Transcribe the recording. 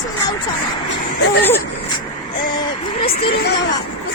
Nauczona. Po prostu równowaga.